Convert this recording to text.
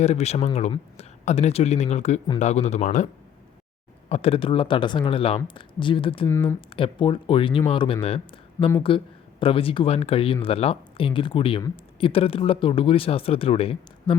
വിഷമങ്ങളും അതിനെച്ചൊല്ലി നിങ്ങൾക്ക് ഉണ്ടാകുന്നതുമാണ്. അത്തരത്തിലുള്ള തടസ്സങ്ങളെല്ലാം ജീവിതത്തിൽ നിന്നും എപ്പോൾ ഒഴിഞ്ഞു മാറുമെന്ന് നമുക്ക് പ്രവചിക്കുവാൻ കഴിയുന്നതല്ല. എങ്കിൽ കൂടിയും ഇത്തരത്തിലുള്ള തൊടുകുറി ശാസ്ത്രത്തിലൂടെ.